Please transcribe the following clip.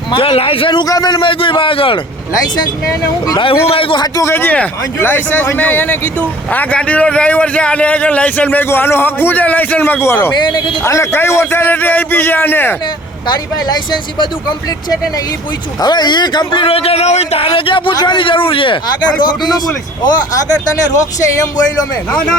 તે લાયસન્સ હું કામ એને માંગ્યું ભાઈ આગળ? લાયસન્સ મેં એને શું કીધું? ભાઈ, હું માંગ્યું સાચું કહેજે. લાયસન્સ મેં એને કીધું. આ ગાડીનો ડ્રાઈવર છે, આને આગળ લાયસન્સ માંગ્યું. આનો હક શું છે લાયસન્સ માંગવાનો? મેં એને કીધું. આને કઈ ઓથોરિટી આપી છે આને? તારી પાસે લાયસન્સ ઈ બધું કમ્પ્લીટ છે કે નહીં ઈ પૂછ્યું. હવે ઈ કમ્પ્લીટ હોય કે ન હોય, તારે ક્યાં પૂછવાની જરૂર છે? આગળ રોકીશ, ઓ આગળ તને રોકશે એમ બોલ્યો મેં. ના.